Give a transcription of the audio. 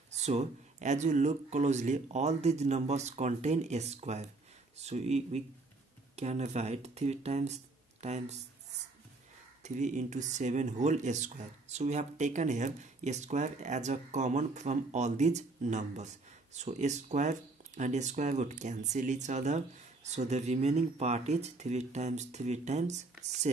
So as you look closely, all these numbers contain a square. So we can write 3 times times 3 into 7 whole square. So we have taken here a square as a common from all these numbers. So a square and a square root cancel each other. So the remaining part is 3 times 3 times 7.